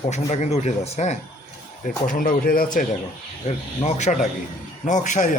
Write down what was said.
পশমটা কিন্তু উঠে যাচ্ছে, হ্যাঁ, এর পশমটা উঠে যাচ্ছে। দেখো এর নকশাটা কি, নকশাই।